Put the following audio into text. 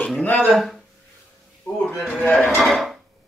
Не надо. Удаляем.